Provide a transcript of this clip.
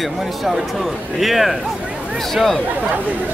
Money Shower Tour. Yes. For sure.